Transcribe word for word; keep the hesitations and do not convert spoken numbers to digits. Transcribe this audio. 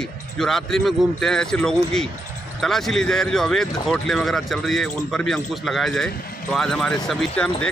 जो रात्रि में घूमते हैं ऐसे लोगों की तलाशी ली जाए, जो अवैध होटलें वगैरह चल रही है उन पर भी अंकुश लगाया जाए। तो आज हमारे सभी से हम देख।